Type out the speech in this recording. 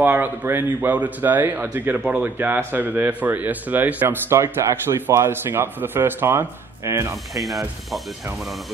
Fire up the brand new welder today. I did get a bottle of gas over there for it yesterday. So I'm stoked to actually fire this thing up for the first time, and I'm keen as to pop this helmet on. It